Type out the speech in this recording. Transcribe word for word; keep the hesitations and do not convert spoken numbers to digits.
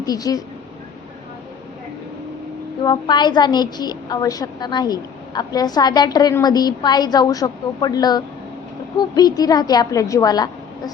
भीतीची किंवा पाय जाण्याची आवश्यकता नाही. आपल्या साध्या ट्रेनमध्ये पाय जाऊ शकतो, पडलं तर खूप भीती राहते आपल्या जीवाला.